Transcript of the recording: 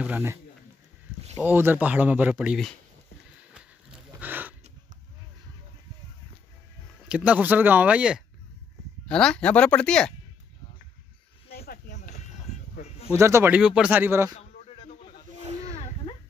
पुराने। ओ उधर पहाड़ों में बर्फ पड़ी हुई। कितना खूबसूरत गांव है भाई ये, है ना? यहाँ बर्फ पड़ती है? नहीं पड़ती है। उधर तो पड़ी हुई ऊपर सारी बर्फ।